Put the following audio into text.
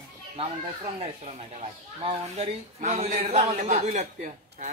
মামুন গাড়ি পুরান গাড়ি ছিল না এটা ভাই। মামুন গাড়ি পুরান হইলে এটার দাম আছে 2 লাখ টাকা।